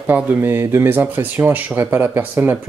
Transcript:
Part de mes impressions, je ne serai pas la personne la plus